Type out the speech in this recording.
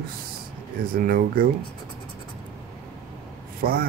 Is a no-go. 5.